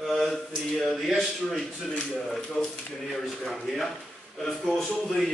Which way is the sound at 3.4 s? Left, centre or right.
Centre.